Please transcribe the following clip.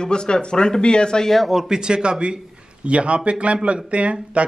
बस का फ्रंट भी ऐसा ही है और पीछे का भी यहाँ पे क्लैंप लगते हैं।